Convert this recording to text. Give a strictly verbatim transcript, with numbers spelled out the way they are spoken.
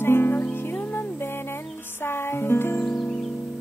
Single human being inside.